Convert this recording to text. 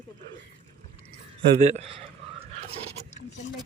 అదే.